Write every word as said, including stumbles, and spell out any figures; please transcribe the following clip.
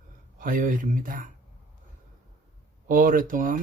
화요일입니다. 오랫동안.